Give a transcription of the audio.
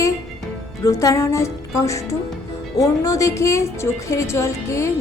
প্রতারণার কষ্ট, অন্যদিকে চোখের জলকে।